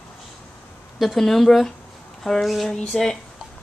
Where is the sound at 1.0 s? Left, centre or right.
Centre.